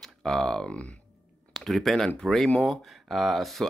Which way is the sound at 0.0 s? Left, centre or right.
Centre.